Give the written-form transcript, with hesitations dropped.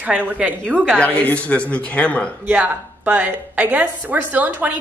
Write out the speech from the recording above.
Try to look at you guys. You got to get used to this new camera. Yeah, but I guess we're still in